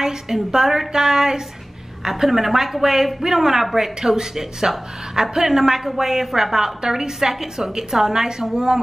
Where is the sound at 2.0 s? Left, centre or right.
Centre.